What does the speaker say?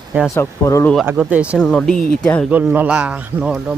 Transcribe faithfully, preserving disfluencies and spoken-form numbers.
এয়া চাওক ভৰলু, আগতে আছিল নদী, এতিয়া হৈ গ'ল নলা, নৰ্দমা।